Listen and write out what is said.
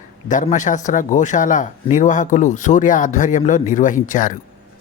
ధర్మశాస్త్ర గోశాల నిర్వాహకులు సూర్య ఆధ్వర్యంలో నిర్వహించారు.